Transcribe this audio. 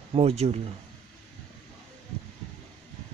Module.